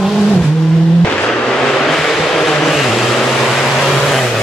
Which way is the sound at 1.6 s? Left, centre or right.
Centre.